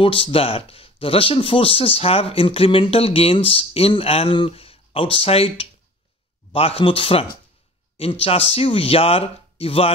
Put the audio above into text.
Reports that the Russian forces have incremental gains in and outside Bakhmut front. In Chasiv Yar,